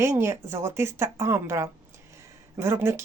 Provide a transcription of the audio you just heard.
Золотиста амбра. Виробники.